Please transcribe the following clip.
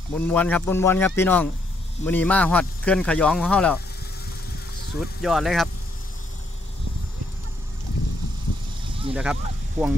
ม่วนๆ ครับ ม่วนๆ ครับพี่น้อง มื้อนี้มาฮอดเขื่อนขยองของเฮาแล้ว สุดยอดเลยครับ นี่แหละครับ พ่วง